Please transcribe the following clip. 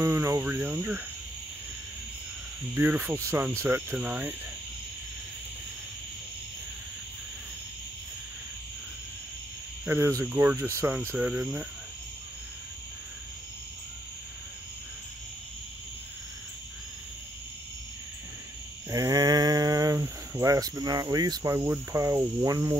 Moon over yonder. Beautiful sunset tonight. That is a gorgeous sunset, isn't it? And last but not least, my woodpile one more.